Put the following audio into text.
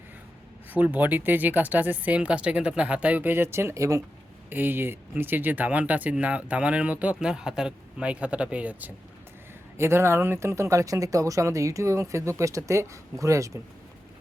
ফুল বডিতে যে কাজটা আছে সেম কাজটা কিন্তু আপনার হাতায়ও পেয়ে যাচ্ছেন এবং এই যে নিচের যে দামানটা আছে না, দামানের মতো আপনার হাতার মাইক হাতাটা পেয়ে যাচ্ছেন। এই ধরনের আরও নিত্য নতুন কালেকশন দেখতে অবশ্যই আমাদের ইউটিউব এবং ফেসবুক পেজটাতে ঘুরে আসবেন।